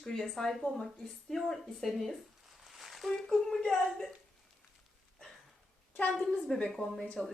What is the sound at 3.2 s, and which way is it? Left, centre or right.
Speech, centre.